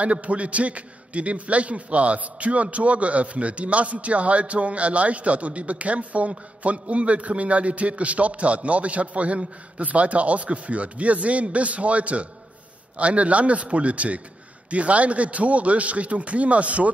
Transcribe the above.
Eine Politik, die dem Flächenfraß Tür und Tor geöffnet, die Massentierhaltung erleichtert und die Bekämpfung von Umweltkriminalität gestoppt hat. Norwig hat vorhin das weiter ausgeführt. Wir sehen bis heute eine Landespolitik, die rein rhetorisch Richtung Klimaschutz.